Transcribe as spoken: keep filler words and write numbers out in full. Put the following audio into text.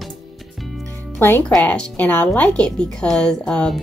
Plane Crash, and I like it because of